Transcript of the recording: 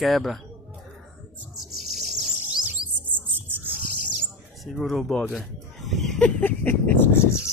Quebra. Segurou o Bob.